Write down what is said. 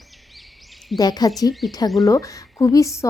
দেখাচ্ছি পিঠাগুলো খুবই।